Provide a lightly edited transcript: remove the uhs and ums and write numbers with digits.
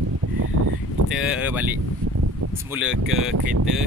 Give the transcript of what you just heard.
Kita balik semula ke kereta.